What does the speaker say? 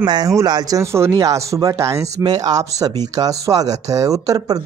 मैं हूं लालचंद सोनी। आज सुबह टाइम्स में आप सभी का स्वागत है। उत्तर प्रदेश।